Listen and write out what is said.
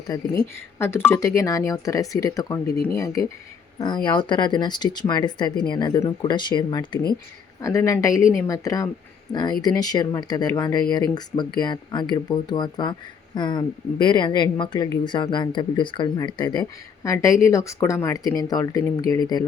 ಇದ್ದೀನಿ. ಅದ್ರ ಜೊತೆಗೆ ನಾನು ಯಾವ ಥರ ಸೀರೆ ತೊಗೊಂಡಿದ್ದೀನಿ, ಹಾಗೆ ಯಾವ ಥರ ಅದನ್ನು ಸ್ಟಿಚ್ ಮಾಡಿಸ್ತಾ ಇದ್ದೀನಿ ಅನ್ನೋದನ್ನು ಕೂಡ ಶೇರ್ ಮಾಡ್ತೀನಿ. ಅಂದರೆ ನಾನು ಡೈಲಿ ನಿಮ್ಮ ಹತ್ರ ಇದನ್ನೇ ಶೇರ್ ಮಾಡ್ತಾಯಿದ್ದೆ ಅಲ್ವಾ, ಅಂದರೆ ಇಯರಿಂಗ್ಸ್ ಬಗ್ಗೆ ಆಗಿರ್ಬೋದು ಅಥವಾ ಬೇರೆ ಅಂದರೆ ಹೆಣ್ಮಕ್ಳಿಗೆ ಯೂಸ್ ಆಗೋ ಅಂಥ ವೀಡಿಯೋಸ್ಗಳು ಮಾಡ್ತಾಯಿದ್ದೆ. ಡೈಲಿ ವ್ಲಾಗ್ಸ್ ಕೂಡ ಮಾಡ್ತೀನಿ ಅಂತ ಆಲ್ರೆಡಿ ನಿಮ್ಗೆ ಹೇಳಿದೆ ಅಲ್ವಾ.